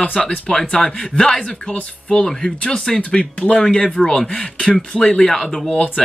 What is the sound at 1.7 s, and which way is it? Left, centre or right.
Speech, left.